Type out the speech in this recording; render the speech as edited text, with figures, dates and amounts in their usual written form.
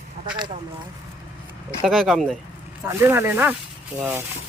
आता काय काम नाही? आता काय काम नाही. सांधे झाले ना. वा.